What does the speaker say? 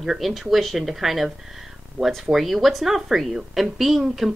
Your intuition to kind of what's for you, what's not for you, and being